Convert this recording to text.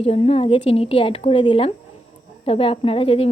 জন্য আগে চিনিটি অ্যাড করে দিলাম। তবে আপনারা যদি